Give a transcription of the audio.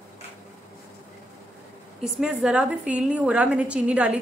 इसमें ज़रा भी फील नहीं हो रहा मैंने चीनी डाली।